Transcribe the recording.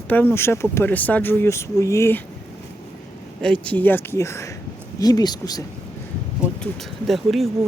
Певно, ще попересаджую свої, ті, як їх, гібіскуси. От тут, де горіх був.